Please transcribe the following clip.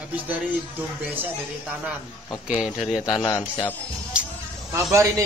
Habis dari Dombesa, dari Tanan. Oke, dari Tanan, siap. Mabar ini.